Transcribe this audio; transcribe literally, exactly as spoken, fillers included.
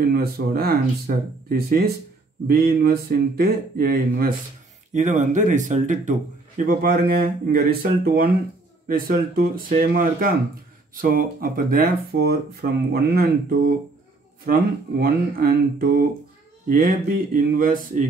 இன்வெர்ஸோட answer. This is B inverse into A inverse. இது வந்து result two. இப்போ பாருங்க, இங்கே result one result two சேமாக இருக்கா? ஸோ அப்போ therefore from one and two from one and two A B inverse.